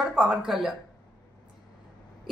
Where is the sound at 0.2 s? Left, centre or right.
Centre.